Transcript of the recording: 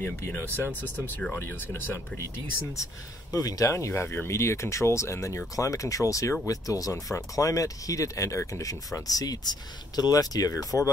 B&O sound system, so your audio is going to sound pretty decent. Moving down, you have your media controls and then your climate controls here with dual zone front climate, heated and air-conditioned front seats. To the left, you have your 4x.